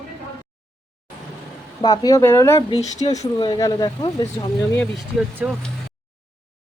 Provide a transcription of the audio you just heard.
বাপিও বেরোলো আর বৃষ্টিও শুরু হয়ে গেল। দেখো বেশ ঝমঝমিয়ে বৃষ্টি হচ্ছে।